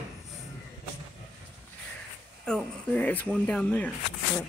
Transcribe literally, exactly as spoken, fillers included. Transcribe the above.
Oh, there is one down there.